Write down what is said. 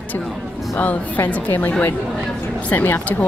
To all the friends and family who had sent me off to Hawaii.